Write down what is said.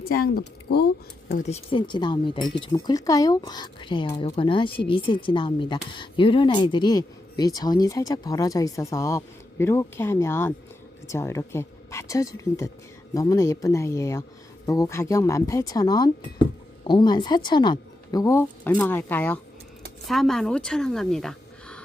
살짝 높고 여기도 10cm 나옵니다. 이게 좀 클까요? 그래요. 요거는 12cm 나옵니다. 요런 아이들이 왜 전이 살짝 벌어져 있어서 이렇게 하면, 그죠? 이렇게 받쳐주는 듯 너무나 예쁜 아이예요. 요거 가격 18,000원, 54,000원. 요거 얼마 갈까요? 45,000원 갑니다.